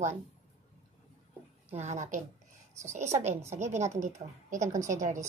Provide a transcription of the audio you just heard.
1 na hanapin. So, si A sub n, sa given natin dito, we can consider this.